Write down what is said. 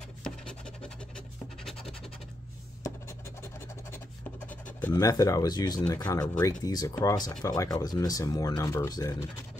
The method I was using to kind of rake these across, I felt like I was missing more numbers than